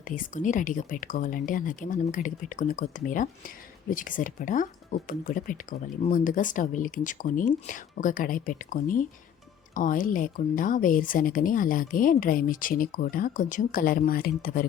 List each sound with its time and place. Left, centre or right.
0.1 s speech: left